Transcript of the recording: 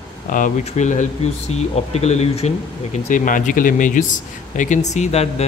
which will help you see optical illusion. You can say magical images. You can see that